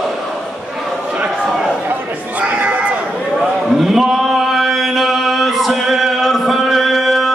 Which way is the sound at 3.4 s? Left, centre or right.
Centre.